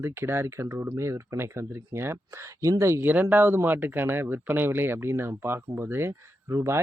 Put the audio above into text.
கிடாரி கன்றோடுமே விற்பனைக்கு வந்திருக்குங்க. இந்த இரண்டாவது மாட்டுக்கான விற்பனை விலை அப்படின்னு நம்ம பார்க்கும்போது ரூபாய்.